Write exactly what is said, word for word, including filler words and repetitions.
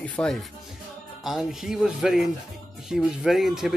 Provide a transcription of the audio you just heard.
Five, and he was very he was very intimidated.